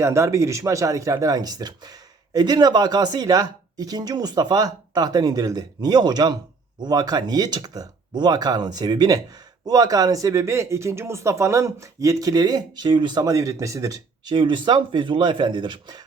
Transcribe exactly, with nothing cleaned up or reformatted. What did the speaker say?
Darbe girişimi aşağıdakilerden hangisidir? Edirne vakasıyla ikinci. Mustafa tahttan indirildi. Niye hocam? Bu vaka niye çıktı? Bu vakanın sebebi ne? Bu vakanın sebebi ikinci. Mustafa'nın yetkileri Şeyhülislam'a devretmesidir. Şeyhülislam Feyzullah Efendi'dir.